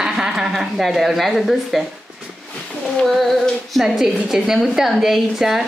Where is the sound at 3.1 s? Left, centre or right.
Centre.